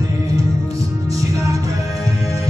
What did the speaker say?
She's like rain.